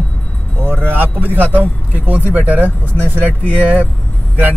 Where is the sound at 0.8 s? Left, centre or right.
Right.